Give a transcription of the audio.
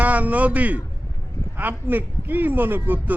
নদী, আপনি কি মনে করতে?